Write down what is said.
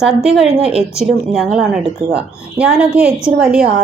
സദ്യ കഴിഞ്ഞ എച്ചിലും ഞങ്ങളാണ് എടുക്കുക. ഞാനൊക്കെ എച്ചിൽ വലിയ.